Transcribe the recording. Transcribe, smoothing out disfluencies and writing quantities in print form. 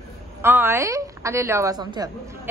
है, अलिअलि आवाज आउँथ्यो।